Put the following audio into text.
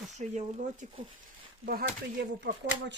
Що є у лотіку. Багато є в упаковочці.